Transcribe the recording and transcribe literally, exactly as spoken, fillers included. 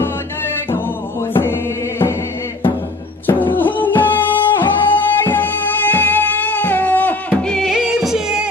도세. 중요하여 입시.